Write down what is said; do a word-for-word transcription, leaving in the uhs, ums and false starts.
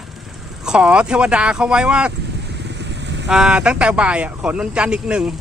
ขอเทวดาเขาไว้ว่า อ่า ตั้งแต่บ่ายอ่ะ ขอนนจันทร์อีกหนึ่ง